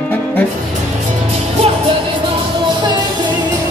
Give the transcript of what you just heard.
Guardami mano, baby.